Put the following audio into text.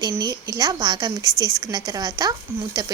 దీన్ని ఇలా బాగా మిక్స్ చేసుకున్న తర్వాత మూత.